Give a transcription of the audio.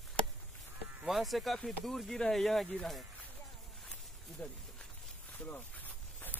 वहां से काफी दूर गिरा है, यहाँ गिरा है, इधर इधर। चलो।